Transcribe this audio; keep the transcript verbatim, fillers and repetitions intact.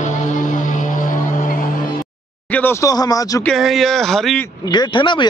देखिए दोस्तों, हम आ चुके हैं, ये हरी गेट है ना भैया।